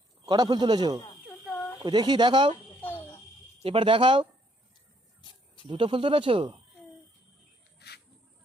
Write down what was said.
কটা ফুল তুলেছো? কই দেখি, দেখাও, এবার দেখাও। দুটো ফুল তুলেছো?